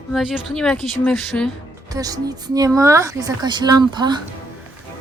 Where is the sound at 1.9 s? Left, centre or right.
Centre.